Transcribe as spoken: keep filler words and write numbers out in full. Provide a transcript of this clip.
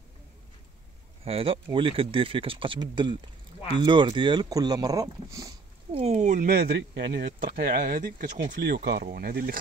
هذا هو اللي كدير فيه، كتبقى تبدل ال leurre ديالك كل مرة. والمادري يعني هاد الترقيعه هذه كتكون fluorocarbone، هذه اللي.